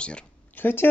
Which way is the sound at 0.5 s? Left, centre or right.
Left.